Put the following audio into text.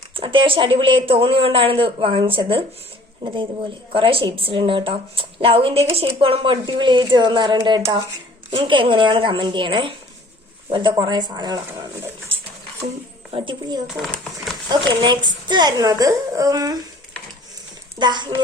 അത്യാവശ്യം അടിപൊളിയായി തോന്നിയോണ്ടാണിത് വാങ്ങിച്ചത്. ഇത് ഇതുപോലെ കുറേ ഷേപ്സിലുണ്ട് കേട്ടോ. ലവിന്റെയൊക്കെ ഷേപ്പ് കാണുമ്പോൾ അടിപൊളിയായിട്ട് തോന്നാറുണ്ട് കേട്ടോ. നിങ്ങൾക്ക് എങ്ങനെയാണ് കമൻറ്റ് ചെയ്യണേ. ഇതുപോലത്തെ കുറേ സാധനങ്ങൾ വാങ്ങാറുണ്ട്. അടിപൊളിയാക്കാം. ഓക്കെ, നെക്സ്റ്റ് വരുന്നത് ദാ.